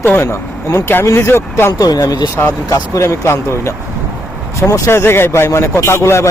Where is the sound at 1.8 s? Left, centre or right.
Left.